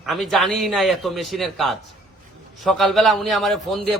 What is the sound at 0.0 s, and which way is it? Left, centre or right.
A man's voice, centre.